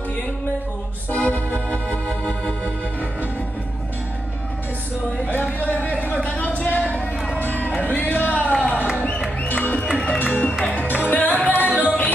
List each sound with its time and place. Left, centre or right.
1.1 s music: left
5.1 s a sound: left
7.3 s music: left
11.0 s music: left